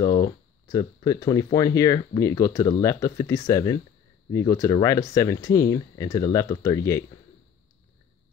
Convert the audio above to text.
So to put 24 in here, we need to go to the left of 57, we need to go to the right of 17, and to the left of 38.